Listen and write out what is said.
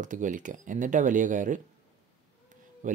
പുറത്തേക്ക് വലിക്കുക. എന്നിട്ട് ആ വലിയ കയറ്.